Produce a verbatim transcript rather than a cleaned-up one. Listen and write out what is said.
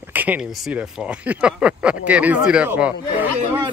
I can't even see that far. I can't even see that far.